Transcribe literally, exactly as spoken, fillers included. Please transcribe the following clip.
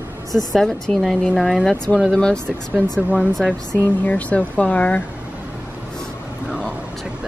This is seventeen ninety-nine. That's one of the most expensive ones I've seen here so far. Oh, check that.